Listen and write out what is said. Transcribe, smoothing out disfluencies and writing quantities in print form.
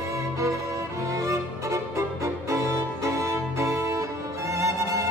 (no speech)